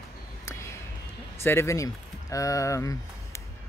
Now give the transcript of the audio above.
Să revenim.